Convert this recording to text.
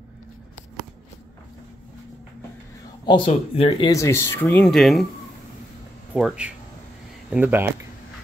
Also, there is a screened-in porch in the back.